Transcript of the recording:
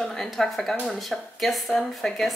Schon ein Tag vergangen und ich habe gestern vergessen,